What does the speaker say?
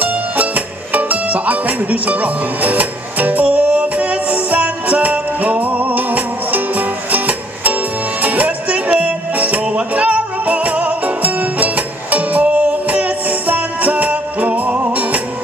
So I came to do some rocking. Oh, Miss Santa Claus, dressed in red, so adorable. Oh, Miss Santa Claus.